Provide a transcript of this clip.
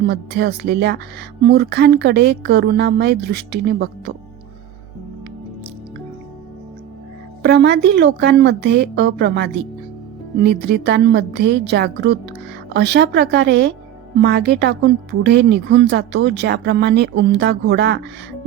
मध्ये असलेल्या मूर्खांकडे करुणामय दृष्टीने बघतो. प्रमादी लोकांमध्ये अप्रमादी, निद्रितांमध्ये जागृत अशा प्रकारे मागे टाकून पुढे निघून जातो, ज्याप्रमाणे उमदा घोडा.